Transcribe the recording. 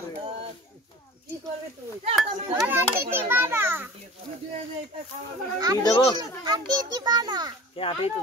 কি দেবো? কে আটি?